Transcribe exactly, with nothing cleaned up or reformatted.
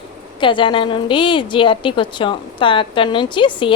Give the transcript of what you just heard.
ఖజానా నుండి జిఆర్టీకి వచ్చాం. అక్కడ నుంచి సి.